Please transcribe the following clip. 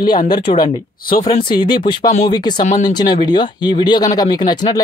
అందరూ చూడండి. So friends, ఇది పుష్ప మూవీకి సంబంధించిన వీడియో. ఈ వీడియో కనుక మీకు నచ్చినట్లయితే